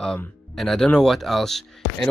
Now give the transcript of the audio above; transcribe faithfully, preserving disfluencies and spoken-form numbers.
Um, and I don't know what else. And